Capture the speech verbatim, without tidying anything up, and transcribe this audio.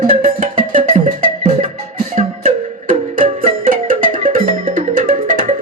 (no speech)